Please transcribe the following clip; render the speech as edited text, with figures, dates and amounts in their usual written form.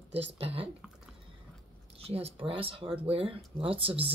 This bag. She has brass hardware, lots of